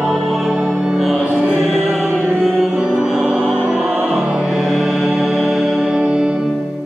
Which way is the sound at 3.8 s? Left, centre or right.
Right.